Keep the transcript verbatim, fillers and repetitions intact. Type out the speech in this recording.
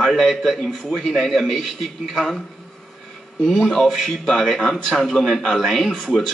Wahlleiter im Vorhinein ermächtigen kann, unaufschiebbare Amtshandlungen allein vorzunehmen.